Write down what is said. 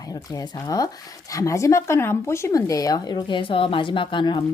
이렇게 해서 자, 마지막 칸을 한번 보시면 돼요. 이렇게 해서 마지막 칸을 한번.